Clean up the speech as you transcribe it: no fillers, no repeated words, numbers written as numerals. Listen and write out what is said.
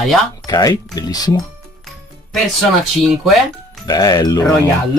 Ok, bellissimo. Persona 5. Bello. Royal.